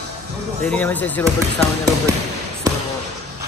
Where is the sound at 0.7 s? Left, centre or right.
Centre.